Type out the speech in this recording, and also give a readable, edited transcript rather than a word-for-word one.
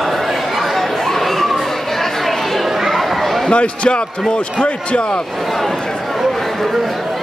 Nice job, Tamosh. Great job.